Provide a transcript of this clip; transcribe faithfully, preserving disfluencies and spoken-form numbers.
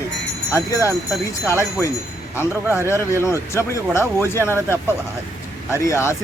అందుకే అంత రీచ్ కాలేకపోయింది. అందరూ కూడా హరిహర వీరమల్లు వచ్చినప్పటికీ కూడా ఓజీ అన్నారు తప్ప హరి ఆ.